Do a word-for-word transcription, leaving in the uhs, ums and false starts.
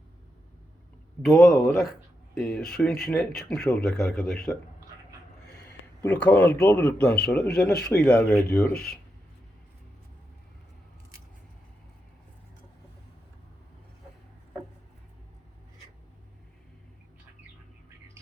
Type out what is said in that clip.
Doğal olarak e, suyun içine çıkmış olacak arkadaşlar. Bunu kavanoz doldurduktan sonra üzerine su ilave ediyoruz.